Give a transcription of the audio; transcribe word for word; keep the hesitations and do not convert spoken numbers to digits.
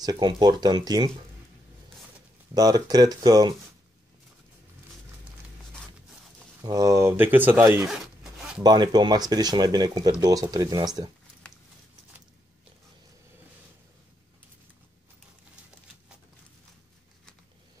Se comportă în timp, dar cred că uh, decât să dai banii pe o Maxpedition, mai bine cumperi două sau trei din astea.